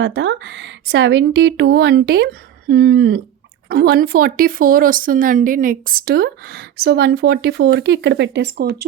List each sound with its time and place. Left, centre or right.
0.0 s speech: right